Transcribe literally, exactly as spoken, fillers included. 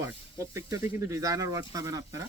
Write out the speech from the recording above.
Work, প্রত্যেকটাতে কিন্তু designer work পাবেন আপনারা।